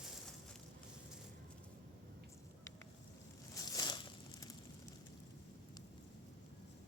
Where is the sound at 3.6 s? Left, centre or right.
Centre.